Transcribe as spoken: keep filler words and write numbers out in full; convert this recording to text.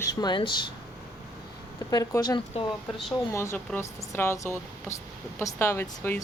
Більш-менш. Тепер кожен, хто прийшов, може просто сразу от пос- поставити свої.